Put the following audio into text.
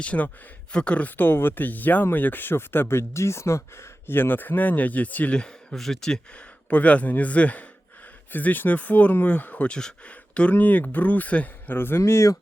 Використовувати ями, якщо в тебе дійсно є натхнення, є цілі в житті, пов'язані з фізичною формою, хочеш турнік, бруси, розумію.